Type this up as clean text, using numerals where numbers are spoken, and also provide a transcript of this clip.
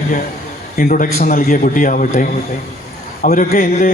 introduction നൽകിയ കുട്ടിയാവട്ടെ, അവരൊക്കെ എന്റെ